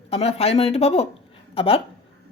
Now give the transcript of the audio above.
আমরা ফাই মান এটা পাবো, আবার।